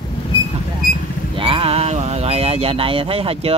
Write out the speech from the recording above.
Dạ rồi giờ này thấy hơi chưa.